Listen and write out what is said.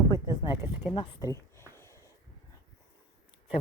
Робити, не знаю, якийсь такий настрій. Це.